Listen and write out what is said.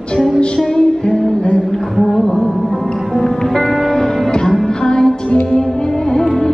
沉睡的轮廓，看海天。